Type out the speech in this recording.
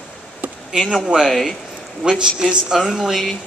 In a way which is only